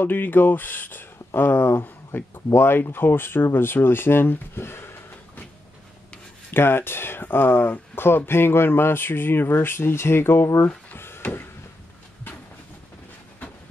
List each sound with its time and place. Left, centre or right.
0.0 s speech: left
6.5 s speech: left
11.0 s a sound: left